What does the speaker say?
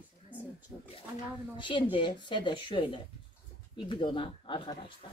Şimdi size de şöyle bir bidona arkadaşlar.